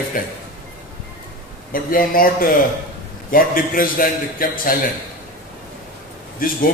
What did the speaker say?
Lifetime. But we have not got depressed and kept silent. This.